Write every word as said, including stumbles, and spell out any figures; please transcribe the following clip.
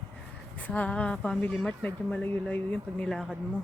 Sa Family Mart, medyo malayo-layo yun pag nilakad mo.